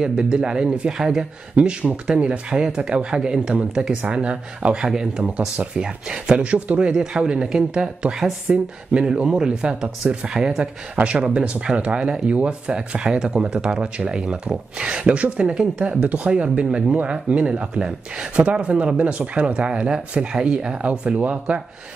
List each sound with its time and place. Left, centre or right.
0.0 s speech: centre
1.6 s speech: right
10.3 s speech: centre
11.1 s speech: right